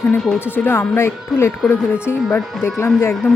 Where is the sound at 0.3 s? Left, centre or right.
Left.